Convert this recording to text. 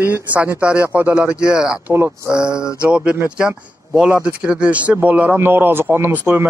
Sanitariya qoidalariga to'liq javob bermayotgan bolalarni fikrini eshitsak, bolalar ham norozi, qornimiz to'ymay.